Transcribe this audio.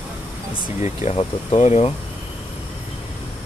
Vou seguir aqui a rotatória, ó.